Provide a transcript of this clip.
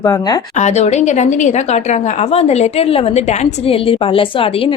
அதோட இங்க நந்தினியை தான் காட்டுறாங்க. அவ அந்த லெட்டர்ல வந்து டான்ஸ்னு எழுதிருப்பாள்ல, சோ அதையே.